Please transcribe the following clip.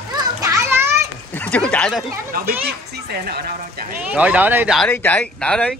Chạy đi. Chú chạy đi. Đâu biết chiếc xe nó ở đâu đâu chạy. Rồi đợi đi, đợi đi, chạy, đợi đi.